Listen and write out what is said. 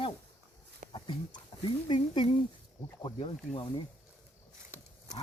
ว อะตึงอะตึงตึงตึงโอ้ยกดเยอะจริงๆว่ะวันนี้